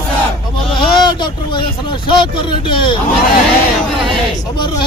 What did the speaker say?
Amar రహే doctor YS Rajasekhar Reddy, Amar.